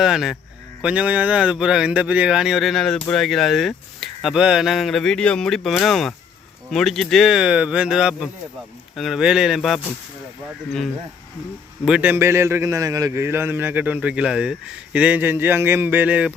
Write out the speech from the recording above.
தானே கொஞ்சம் கொஞ்சம் தான் அது புறா. இந்த பெரிய காணி ஒரே நாள் அது புறாக்கிறாது. அப்போ நாங்கள் எங்களோட வீடியோ முடிப்போம். என்ன முடிச்சிட்டு வந்து பார்ப்போம், எங்களோட வேலையிலையும் பார்ப்போம். வீட்டையும் வேலையில் இருக்குன்னு தானே எங்களுக்கு. இதில் வந்து மினக்கட்டு ஒன்று இருக்கலாது. இதையும் செஞ்சு அங்கேயும் வேலையை.